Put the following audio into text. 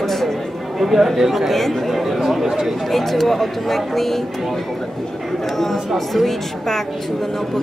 Again, it will automatically switch back to the notebook.